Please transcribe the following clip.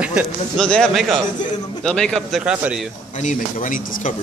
No, they have makeup. They'll make up the crap out of you. I need makeup. I need this cover.